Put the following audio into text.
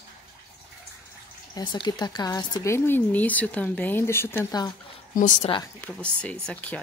Essa aqui tá com a haste bem no início também. Deixa eu tentar mostrar pra vocês aqui, ó.